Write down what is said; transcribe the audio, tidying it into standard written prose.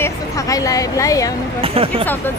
यस्तो थकाइ लगाइ आउनुपर्छ के शब्द।